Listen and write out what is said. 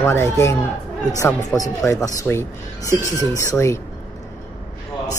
Had a game with Tamworth wasn't played last week. 6 is Eastleigh.